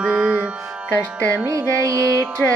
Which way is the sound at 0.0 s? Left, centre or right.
Centre.